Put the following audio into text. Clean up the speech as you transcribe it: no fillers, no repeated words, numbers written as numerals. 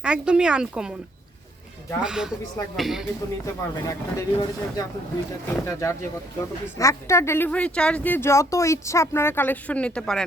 একদমই আনকমন। যার যত পিস লাগবে আপনারা কিন্তু নিতে পারবেন। একটা ডেলিভারি চার্জে আপনি দুইটা তিনটা, যার যে যত পিস লাগবে। একটা ডেলিভারি চার্জ দিয়ে যত ইচ্ছা আপনারা কালেকশন নিতে পারেন।